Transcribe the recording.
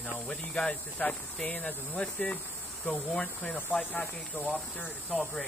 Whether you guys decide to stay in as enlisted, go warrant, clear a flight packet, go officer, it's all great.